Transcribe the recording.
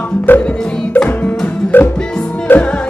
Bismillah.